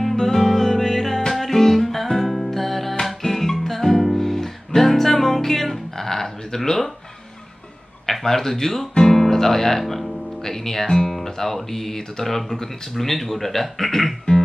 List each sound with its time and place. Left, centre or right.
0.0 s music: centre
6.0 s a sound: centre
8.1 s speech: centre